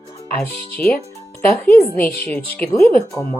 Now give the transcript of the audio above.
А ще птахи знищують шкідливих комах.